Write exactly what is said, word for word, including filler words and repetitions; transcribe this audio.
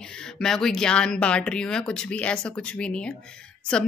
मैं कोई ज्ञान बांट रही हूँ या कुछ भी, ऐसा कुछ भी नहीं है। सब।